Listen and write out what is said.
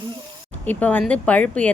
இப்போ வந்து பழுப்பு.